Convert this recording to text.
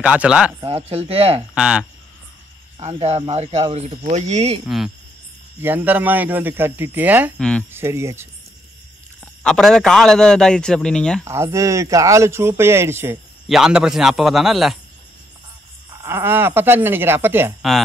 காய்ச்சலா? காய்ச்சல்தே. அந்த மறுக்கா அவர்கிட்ட போய் எந்திரமாயிட்டு வந்து கட்டிட்டே சரியாச்சு. அப்புறம் ஏதோ கால் ஏதோ இதாயிடுச்சு அப்படின்னீங்க? அது காலு சூப்பையே ஆயிடுச்சு. அந்த பிரச்சனை அப்போ தானே இல்லை? அப்பத்தான் நினைக்கிறேன். அப்பத்தே.